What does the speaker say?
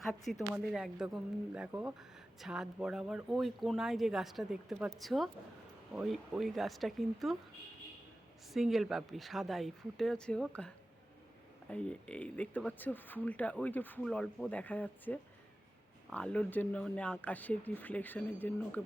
খাচ্ছি তোমাদের একদম। দেখো ছাদ বরাবর ওই কোনায় যে গাছটা দেখতে পাচ্ছ, ওই গাছটা কিন্তু সিঙ্গেল পাপড়ি, সাদাই ফুটেছে। ও এই দেখতে পাচ্ছ ফুলটা, ওই যে ফুল অল্প দেখা যাচ্ছে আলোর জন্য, মানে আকাশের রিফ্লেকশনের জন্য ওকে।